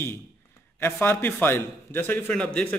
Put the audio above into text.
FRP file. जैसा कि friend आप देख सकते।